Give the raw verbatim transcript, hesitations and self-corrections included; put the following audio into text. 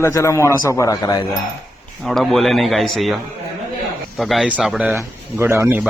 ચલો, માણસો પર અકરાય છે. આપણે બોલે નહીં ગાઈસ અહીંયા. તો ગાઈસ, આપણે ગોડાઉનની.